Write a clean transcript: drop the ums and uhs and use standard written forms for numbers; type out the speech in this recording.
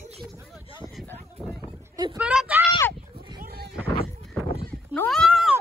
¡Espérate! ¡No!